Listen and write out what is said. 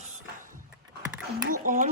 Bu ağır.